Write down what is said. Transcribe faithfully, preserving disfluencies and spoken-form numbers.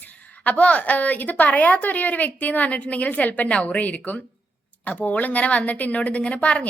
അപ്പോൾ ഇത് പറയാത്ത ഒരേ ഒരു വ്യക്തി എന്ന് പറഞ്ഞിട്ടുണ്ടെങ്കിൽ ചിലപ്പോൾ നൗറയായിരിക്കും. അപ്പോൾ ഓളിങ്ങനെ വന്നിട്ട് എന്നോട് ഇതിങ്ങനെ പറഞ്ഞു.